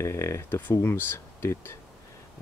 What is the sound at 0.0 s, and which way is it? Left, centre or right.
Speech, left.